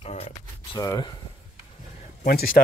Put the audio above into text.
Alright, so once you start